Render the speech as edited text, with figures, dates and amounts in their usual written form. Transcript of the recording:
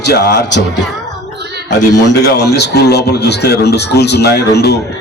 Arch ఒకటి, అది మొండిగా ఉంది. స్కూల్ లోపల చూస్తే 2 స్కూల్స్ ఉన్నాయి, రెండు.